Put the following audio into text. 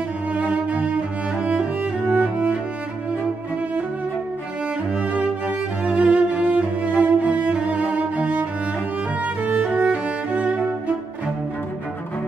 (no speech)